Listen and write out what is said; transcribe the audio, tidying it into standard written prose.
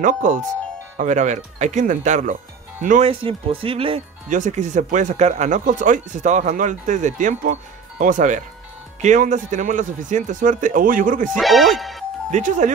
Knuckles. A ver, hay que intentarlo. No es imposible. Yo sé que sí se puede sacar a Knuckles. ¡Ay! Se está bajando antes de tiempo. Vamos a ver. ¿Qué onda si tenemos la suficiente suerte? Uy, yo creo que sí. ¡Uy! De hecho salió.